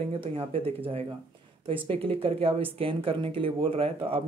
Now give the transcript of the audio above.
तो यहाँ पे दिख जाएगा। तो इस पर क्लिक करके आप स्कैन करने के लिए बोल रहा है, तो आप।